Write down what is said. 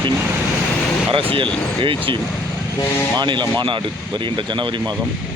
அரசியல் எழுச்சி மாநில மாநாடு வருகின்ற ஜனவரி மாதம்.